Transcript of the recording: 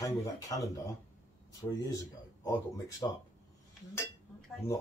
Came with that calendar 3 years ago. I got mixed up. Okay. I'm not.